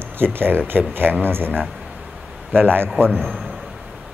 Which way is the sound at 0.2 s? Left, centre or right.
Right.